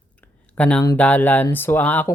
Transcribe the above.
Kanang dalan. So ang ako.